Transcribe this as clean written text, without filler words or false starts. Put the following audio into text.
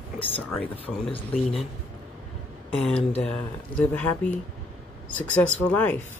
Sorry, the phone is leaning. And live a happy, successful life.